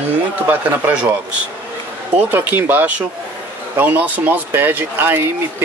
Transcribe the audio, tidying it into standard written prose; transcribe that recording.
Muito bacana para jogos. Outro aqui embaixo é o nosso mousepad AMPM.